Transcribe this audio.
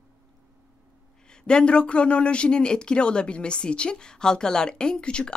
Dendrokronolojinin etkili olabilmesi için halkalar en küçük